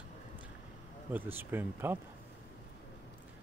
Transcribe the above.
Wetherspoon pub.